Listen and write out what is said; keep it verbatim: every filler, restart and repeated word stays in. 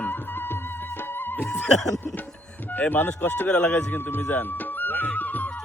মিজান, এই মানুষ কষ্ট করে লাগাইছে কিন্তু মিজান।